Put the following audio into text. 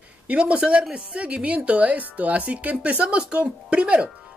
Y vamos a darle seguimiento a esto, así que empezamos con primero.